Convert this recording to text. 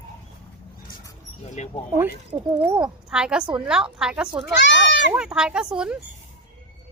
เลี้ยงพวง อุ้ยโอ้โหถ่ายกระสุนแล้ว ถ่ายกระสุนหมดแล้วอุ้ยถ่ายกระสุน